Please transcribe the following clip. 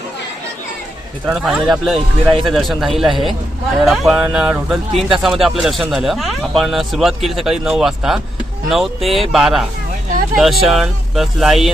मित्रांनो, फायनली आपलं एकविरा इथं दर्शन झालेलं आहे. तर आपण टोटल 3 तासामध्ये आपलं दर्शन झालं. आपण सुरुवात केली सकाळी 9 वाजता, 9 ते 12 दर्शन प्लस लाईन.